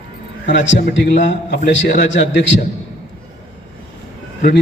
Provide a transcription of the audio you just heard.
आणि आजच्या मिटिंगला आपल्या शहराचे अध्यक्ष.